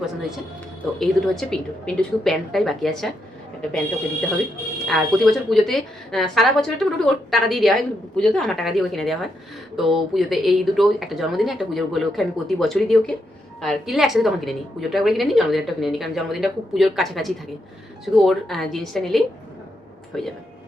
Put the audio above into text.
পছন্দ হয়েছে। তো এই দুটো হচ্ছে পিন্টু। পিন্টু শুধু প্যান্টটাই বাকি আছে, একটা প্যান্ট ওকে দিতে হবে। আর প্রতি বছর পুজোতে সারা বছর একটা মোটামুটি ওর টাকা দিয়ে দেওয়া হয়, কিন্তু পুজোতে আমার টাকা দিয়ে ওকে কিনে দেওয়া হয়। তো পুজোতে এই দুটো, একটা জন্মদিনে একটা পুজোর উপলক্ষে আমি প্রতি বছরই দিই ওকে। আর কিনলে একসাথে তখন কিনে নিই, পুজোটা একবার কিনে নিই, জন্মদিনটা কিনে নিই, কারণ জন্মদিনটা খুব পুজোর কাছাকাছি থাকে, শুধু ওর জিনিসটা নিলেই হয়ে যাবে।